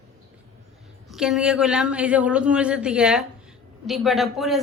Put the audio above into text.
কেন গিয়ে কইলাম, এই যে হলুদ মরিচের দিকে ডিব্বাটা পড়ে।